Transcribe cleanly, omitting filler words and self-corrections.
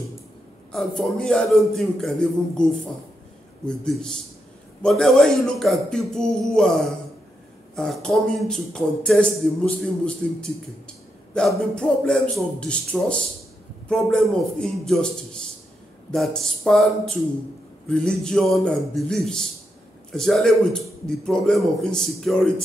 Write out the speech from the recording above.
And for me, I don't think we can even go far with this. But then when you look at people who are coming to contest the Muslim-Muslim ticket, there have been problems of distrust, problem of injustice that span to religion and beliefs, especially with the problem of insecurity.